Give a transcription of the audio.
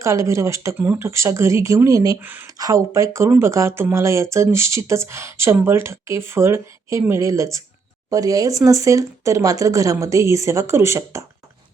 कालभैरवाष्टक म्हणून रक्षा घरी घेऊन येणे. हा उपाय करून बघा, तुम्हाला याचं निश्चितच 100% फळ हे मिळेलच. पर्यायच नसेल तर मात्र घरामध्ये ही सेवा करू शकता.